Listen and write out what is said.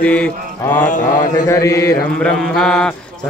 आकाशशरीरं ब्रह्म।